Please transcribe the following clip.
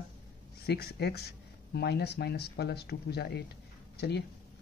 6x minus minus plus 2 2 जा 8। चलिए।